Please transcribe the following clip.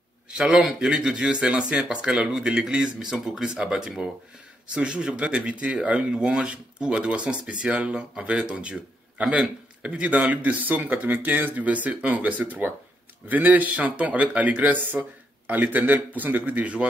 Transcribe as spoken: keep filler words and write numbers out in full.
Shalom, élu de Dieu, c'est l'ancien Pascal Alou de l'église Mission pour Christ à Baltimore. Ce jour, je voudrais t'inviter à une louange ou adoration spéciale envers ton Dieu. Amen. La Bible dit dans le livre de Psaume quatre-vingt-quinze, du verset un au verset trois. Venez, chantons avec allégresse à l'Éternel, poussons des cris de joie.